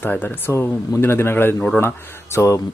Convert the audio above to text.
ಇದ್ದಾರೆ. ಸೊ ಮುಂದಿನ ದಿನಗಳಲ್ಲಿ ನೋಡೋಣ. ಸೊ.